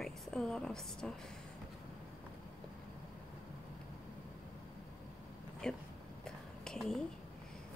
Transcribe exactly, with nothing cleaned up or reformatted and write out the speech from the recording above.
A lot of stuff. Yep. Okay.